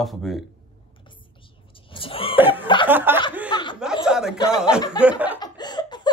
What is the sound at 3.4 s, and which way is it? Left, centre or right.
Snicker, centre.